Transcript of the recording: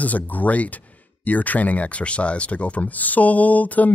This is a great ear training exercise to go from sol to